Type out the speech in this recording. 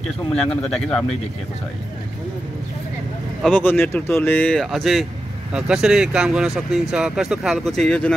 त्यसको मूल्याङ्कन गर्दाखेरि राम्रै देखिएको छ अहिले। अबको नेतृत्वले अझै कसरी काम गर्न सकिन्छ, कस्तो खालको चाहिँ योजना?